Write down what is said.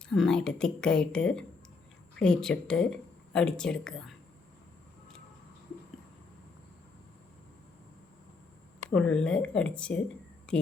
നന്നായിട്ട് തിക്കായിട്ട് പ്ലീറ്റിട്ട് അടിച്ചെടുക്കുക. ഫുള്ള് അടിച്ച്.